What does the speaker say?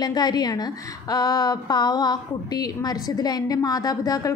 കൊല്ലംകാരിയാണ്. പാവം ആ കുട്ടി മരിച്ചതിൽ എന്റെ മാതാപിതാക്കൾ.